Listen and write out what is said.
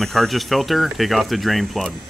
The cartridge filter, take off the drain plug.